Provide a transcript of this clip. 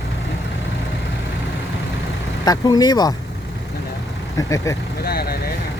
ตักพรุ่งนี้บ่ นั่นแหละ ไม่ได้อะไรเลยนะ